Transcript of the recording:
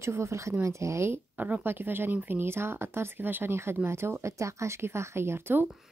تشوفوا في الخدمة تاعي الروبه كيفاش راني مفنيتها، الطرز كيفاش راني خدمته، التعقاش كيفاه خيرته.